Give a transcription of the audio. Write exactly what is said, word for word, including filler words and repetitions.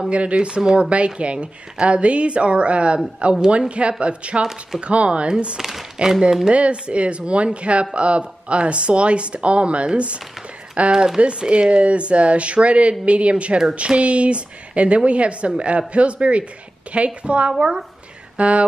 I'm gonna do some more baking. Uh, these are um, a one cup of chopped pecans, and then this is one cup of uh, sliced almonds. Uh, this is uh, shredded medium cheddar cheese, and then we have some uh, Pillsbury cake flour. Uh,